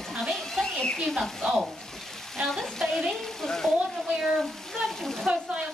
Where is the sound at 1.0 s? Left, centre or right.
Centre.